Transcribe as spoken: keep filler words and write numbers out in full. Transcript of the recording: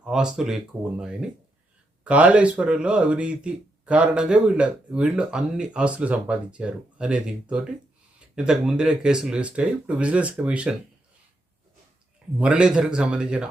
ఆస్తులు ఎక్కువ ఉన్నాయని, కాళేశ్వరంలో అవినీతి కారణంగా వీళ్ళ వీళ్ళు అన్ని ఆస్తులు సంపాదించారు అనే దీంతో ఇంతకు ముందరే కేసులు రిజిస్టర్ అయ్యి ఇప్పుడు విజిలెన్స్ కమిషన్ మురళీధర్కి సంబంధించిన.